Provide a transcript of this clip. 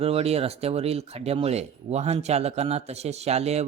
रस्त्यावरील खड्ड्यामुळे वाहन चालकांना तसेच शालेय.